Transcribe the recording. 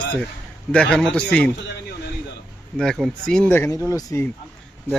দেখার মতো সিন। দেখুন সিন, দেখেন, এটা হলো সিন।